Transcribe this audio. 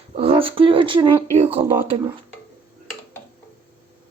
Газ включений, і колотимо.